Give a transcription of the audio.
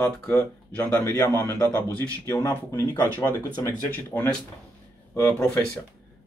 Că jandarmeria m-a amendat abuziv și că eu n-am făcut nimic altceva decât să-mi exercit onest profesia.